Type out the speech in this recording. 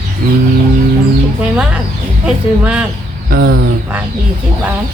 อืม ถูกไม่มากไม่ซื้อมาก เออ บาท20 บาท